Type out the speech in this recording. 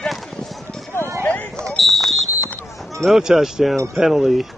No touchdown, penalty.